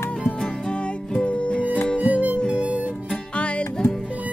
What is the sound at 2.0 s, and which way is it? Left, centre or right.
Music, right.